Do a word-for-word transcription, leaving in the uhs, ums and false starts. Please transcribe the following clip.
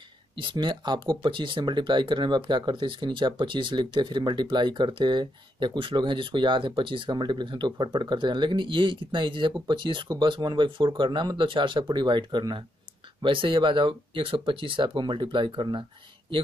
इसमें आपको पच्चीस से मल्टीप्लाई करने में आप क्या करते हैं, इसके नीचे आप पच्चीस लिखते हैं फिर मल्टीप्लाई करते हैं, या कुछ लोग हैं जिसको याद है पच्चीस का मल्टीप्लिकेशन तो फटफट करते हैं, लेकिन ये कितना ईजी है, आपको पच्चीस को बस one by four करना है, मतलब चार से आपको डिवाइड करना है। वैसे ही अब आ जाओ एक सौ पच्चीस से आपको मल्टीप्लाई करना है। एक।